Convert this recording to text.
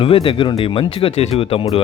నువ్వే దగ్గరుండి మంచిగా చేసి తమ్ముడు.